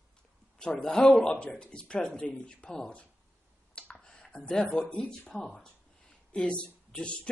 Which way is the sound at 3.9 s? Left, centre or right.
Centre.